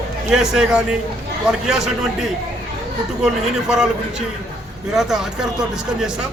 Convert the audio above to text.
ESI కానీ వాళ్ళకి ఇవ్వాల్సినటువంటి పుట్టుకోళ్ళు యూనిఫారాల గురించి వీరంతా అధికారులతో డిస్కస్ చేస్తాం.